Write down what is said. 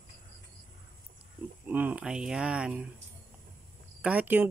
Ayan. Kahit yung